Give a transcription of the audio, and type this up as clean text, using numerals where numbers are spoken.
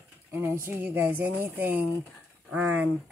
And I show you guys anything on